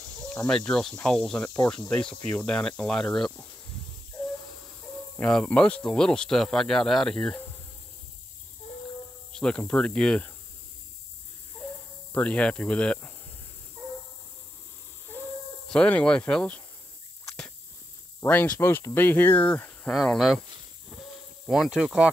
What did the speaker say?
I may drill some holes in it, pour some diesel fuel down it, and light her up. But most of the little stuff I got out of here, it's looking pretty good. Pretty happy with that. So anyway, fellas, rain's supposed to be here, I don't know, 1, 2 o'clock.